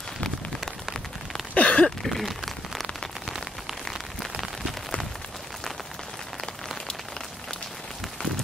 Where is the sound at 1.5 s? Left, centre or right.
Left.